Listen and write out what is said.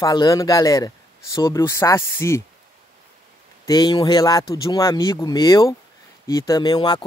Falando, galera, sobre o Saci. Tem um relato de um amigo meu e também um